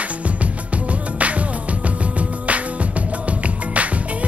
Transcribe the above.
Oh, no, no.